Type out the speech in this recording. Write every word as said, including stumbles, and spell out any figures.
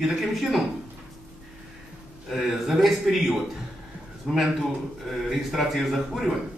І таким чином, за весь період з моменту реєстрації захворювань.